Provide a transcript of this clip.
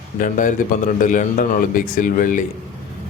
2012 London ഒളിമ്പിക്സിൽ വെള്ളി.